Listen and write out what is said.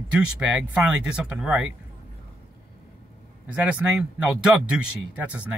Douchebag finally did something right. Is that his name? No, Doug Douchey. That's his name.